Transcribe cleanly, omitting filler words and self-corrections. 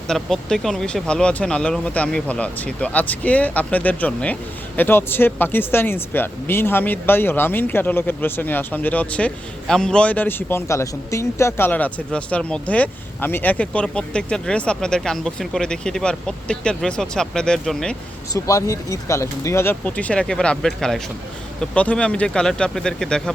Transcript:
আপনারা প্রত্যেকে অনেক বেশি ভালো আছেন, আল্লাহর রহমতে আমিও ভালো আছি। তো আজকে আপনাদের জন্য এটা হচ্ছে Pakistani inspire bin Hamid by Ramin ক্যাটালগের ড্রেসটা নিয়ে আসলাম, যেটা হচ্ছে embroidery chiffon collection. তিনটা কালার আছে ড্রেসটার মধ্যে। আমি এক এক করে প্রত্যেকটা ড্রেস আপনাদেরকে আনবক্সিং করে দেখিয়ে দিব। আর প্রত্যেকটা ড্রেস হচ্ছে আপনাদের জন্য সুপারহিট ঈদ কালেকশন, 2025-এর একেবারে আপডেট কালেকশন। তো প্রথমে আমি যে কালারটা আপনাদেরকে দেখাবো।